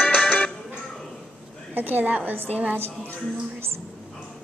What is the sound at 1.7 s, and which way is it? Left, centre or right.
A woman's voice, right.